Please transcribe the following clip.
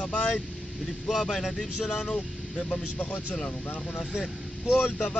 הבית ולפגוע בילדים שלנו ובמשפחות שלנו, ואנחנו נעשה כל דבר.